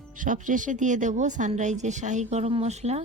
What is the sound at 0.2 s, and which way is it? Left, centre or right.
A woman's voice, right.